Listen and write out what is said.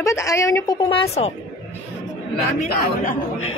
Ba't ayaw niyo po pumasok? Dami na, wala.